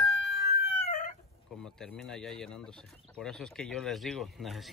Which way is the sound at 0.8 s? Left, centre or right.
Left.